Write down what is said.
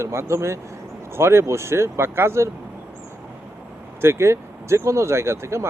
মাধ্যমে ঘরে বসে বা কাজের থেকে যে কোনো জায়গা থেকে।